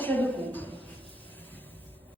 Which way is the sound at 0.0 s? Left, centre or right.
Left.